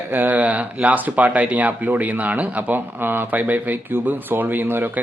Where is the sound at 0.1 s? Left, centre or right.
Right.